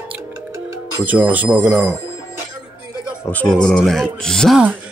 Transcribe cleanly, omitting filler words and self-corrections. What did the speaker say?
What y'all smoking on? I'm smoking on that Za.